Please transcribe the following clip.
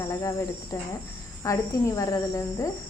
மிளகாவை எடுத்துட்டேங்க. அடுத்து இனி வர்றதுலேருந்து.